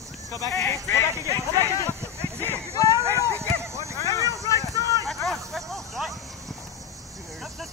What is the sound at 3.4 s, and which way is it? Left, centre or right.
Clip-clop, right.